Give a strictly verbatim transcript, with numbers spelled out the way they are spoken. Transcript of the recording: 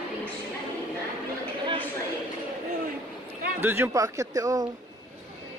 Doon yung paakyat eh, oh.